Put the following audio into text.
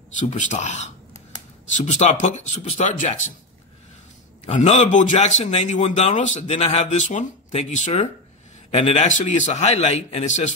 Superstar. Superstar Puckett, Superstar Jackson. Another Bo Jackson, 91 Donruss. I did not have this one. Thank you, sir. And it actually is a highlight, and it says